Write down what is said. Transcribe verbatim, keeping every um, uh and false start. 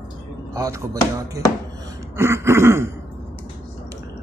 हाथ को बचा के।